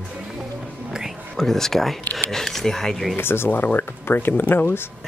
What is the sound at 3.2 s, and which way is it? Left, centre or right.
Speech, left.